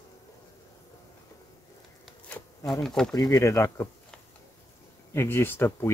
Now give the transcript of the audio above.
Arunc o privire dacă există.